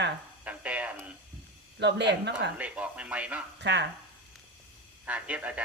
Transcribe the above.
ตั้งแต่อัน รอบแรกเนาะค่ะ ตอนเลขออกใหม่ๆเนาะ ค่ะ 57 อาจา